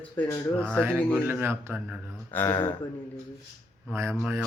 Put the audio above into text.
చచ్చిపోయినాడు. ఆయన గొర్రెలు మేపుతున్నాడు. చదువుకొని లేదు. మా అమ్మ.